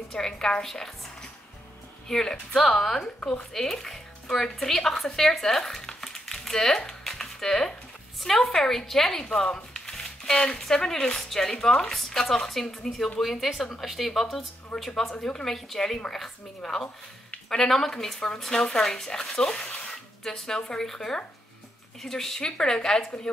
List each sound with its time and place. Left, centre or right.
0.1 s speech: centre
2.0 s speech: centre
3.2 s speech: centre
3.5 s speech: centre
5.9 s crumpling: centre
6.9 s music: centre
8.2 s a woman's voice: centre
15.0 s speech: centre